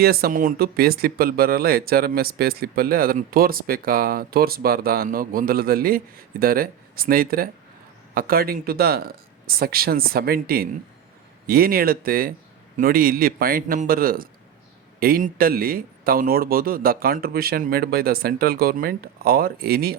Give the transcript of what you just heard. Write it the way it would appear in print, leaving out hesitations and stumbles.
S amount pay ಸ್ಲಿಪ್ಪಲ್ಲಿ ಬರಲ್ಲ, HRMS pay ಸ್ಲಿಪ್ಪಲ್ಲೇ. ಅದನ್ನು ತೋರಿಸ್ಬೇಕಾ, ತೋರಿಸ್ಬಾರ್ದಾ ಅನ್ನೋ ಗೊಂದಲದಲ್ಲಿ ಇದ್ದಾರೆ. ಸ್ನೇಹಿತರೆ, according to the section 17 ಏನು ಹೇಳುತ್ತೆ ನೋಡಿ. ಇಲ್ಲಿ ಪಾಯಿಂಟ್ ನಂಬರ್ 8ಅಲ್ಲಿ ತಾವು ನೋಡ್ಬೋದು, the contribution made by the central government or any.